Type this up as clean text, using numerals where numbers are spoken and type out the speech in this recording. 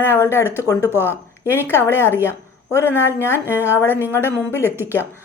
അവളുടെ അടുത്ത് കൊണ്ടുപോകാം. എനിക്ക് അവളെ അറിയാം. ഒരു നാൾ ഞാൻ അവളെ നിങ്ങളുടെ മുമ്പിൽ എത്തിക്കാം.